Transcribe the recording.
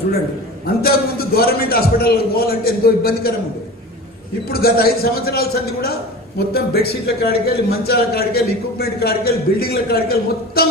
చూడండి, అంతకుముందు గవర్నమెంట్ హాస్పిటల్లో పోవాలంటే ఎంతో ఇబ్బందికరం ఉండేది. ఇప్పుడు గత 5 సంవత్సరాల సంది కూడా మొత్తం బెడ్షీట్ల కాడికెళ్ళి, మంచాల కాడికెళ్ళి, ఎక్విప్మెంట్ కాడికెళ్ళి, బిల్డింగ్ల కాడికెళ్ళి మొత్తం.